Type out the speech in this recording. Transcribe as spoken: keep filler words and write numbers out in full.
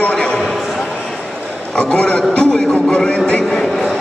Ancora due concorrenti.